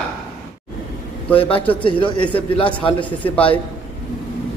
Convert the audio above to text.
তো এই বাইকটা হচ্ছে Hero HF Deluxe 100 cc bike.